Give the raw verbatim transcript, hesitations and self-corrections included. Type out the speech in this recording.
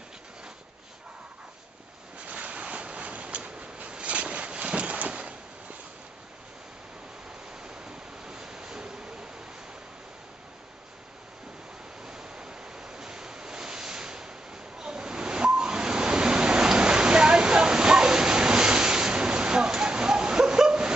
Yeah, I felt.